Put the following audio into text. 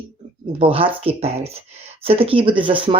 болгарський перець. Це такий буде засмажений.